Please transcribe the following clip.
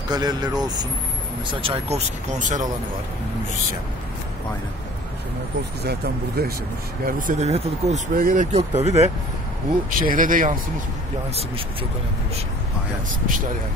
Galerileri olsun. Mesela Tchaikovsky konser alanı var. Ünlü müzisyen. Aynen. İşte Mayakovski zaten burada yaşamış. Yani Rus edebiyatını konuşmaya gerek yok tabii de. Bu şehre de yansımış, bu çok önemli bir şey. Aynen. Yansıtmışlar yani.